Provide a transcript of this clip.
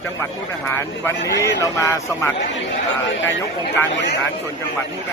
จังหวัดมุกดาหารวันนี้เรามาสมัคร นายกองค์การบริหารส่วนจังหวัดมุกดา